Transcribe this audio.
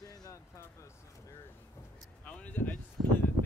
Stand on top of some dirt. I just really.